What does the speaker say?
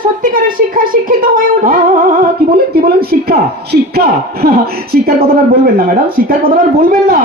সত্যিকারের শিক্ষায় শিক্ষিত হয়ে উঠবে। কি বলেন, কি বলেন? শিক্ষা, শিক্ষা, শিক্ষার কথাটা আর বলবেন না ম্যাডাম, শিক্ষার কথাটা আর বলবেন না।